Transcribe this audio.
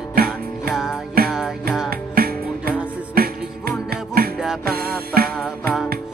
Dann ja, ja, ja. Und das ist wirklich wunderbar, bar, bar.